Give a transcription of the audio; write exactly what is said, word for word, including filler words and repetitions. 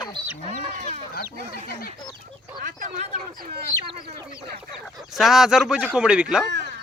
सहा हजार रुपयाचे कोंबडे विकला.